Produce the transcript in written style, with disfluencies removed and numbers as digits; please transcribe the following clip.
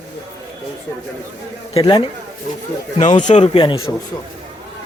કેટલાની? 900 રૂપિયાની 100.